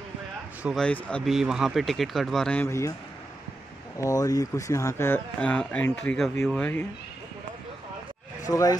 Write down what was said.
So guys अभी वहाँ पे टिकट कटवा रहे हैं भैया, और ये कुछ यहाँ का एंट्री का व्यू है ये। So guys.